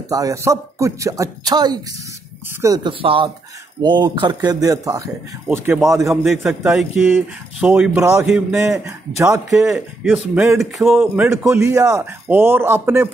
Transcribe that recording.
है, सब कुछ अच्छा के साथ वो करके देता है। उसके बाद हम देख सकता है कि सो इब्राहिम ने जाके इस मेड़ को लिया और अपने।